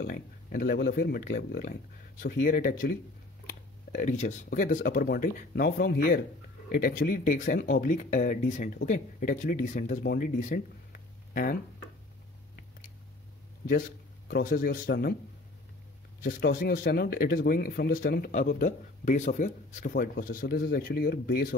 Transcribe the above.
Line and the level of your midclavicular line. So here it actually reaches, okay, this upper boundary. Now from here it actually takes an oblique descent. Okay, it actually descent, this boundary descent, and just crosses your sternum. Just crossing your sternum, it is going from the sternum above the base of your scaphoid process. So this is actually your base.